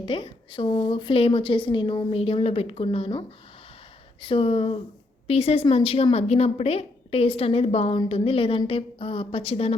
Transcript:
So flame వచ్చేసి నేను మీడియంలో పెట్టుకున్నాను. సో పీసెస్ మంచిగా మగ్గినప్పుడే టేస్ట్ అనేది బాగుంటుంది, లేదంటే పచ్చిదనం.